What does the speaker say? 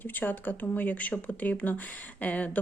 Дівчатка, тому якщо потрібно.